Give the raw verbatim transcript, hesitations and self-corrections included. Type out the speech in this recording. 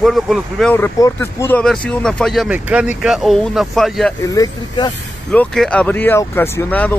Acuerdo con los primeros reportes, pudo haber sido una falla mecánica o una falla eléctrica lo que habría ocasionado.